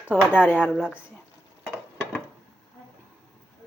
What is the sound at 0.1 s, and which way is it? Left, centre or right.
Speech, centre.